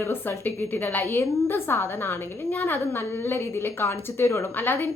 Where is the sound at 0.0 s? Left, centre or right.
Left.